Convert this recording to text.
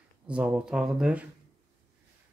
Zal otağıdır.